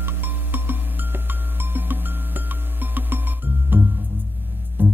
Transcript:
(no speech)